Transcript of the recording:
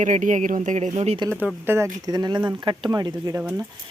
ರೆಡಿಯಾಗಿರುವಂಥ ಗಿಡ ನೋಡಿ, ಇದೆಲ್ಲ ದೊಡ್ಡದಾಗಿತ್ತು. ಇದನ್ನೆಲ್ಲ ನಾನು ಕಟ್ ಮಾಡಿದ್ದು ಗಿಡವನ್ನು.